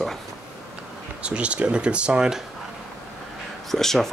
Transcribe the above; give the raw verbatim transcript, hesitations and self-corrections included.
So just to get a look inside, we've got a shelf.